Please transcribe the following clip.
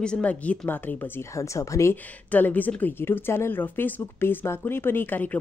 टेलिभिजनमा गीत मात्रै बजिरहन्छ भने टेलिभिजनको युट्युब च्यानल र फेसबुक पेजमा कुनै पनि कार्यक्रम।